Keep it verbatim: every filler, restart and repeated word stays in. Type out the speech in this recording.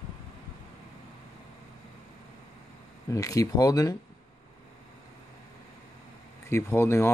And you keep holding it. Keep holding on.